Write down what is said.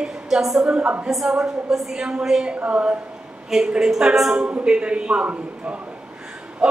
जास्त करून अभ्यासावर फोकस दिल्यामुळे हेल्थकडे तणाव कुठेतरी मागे.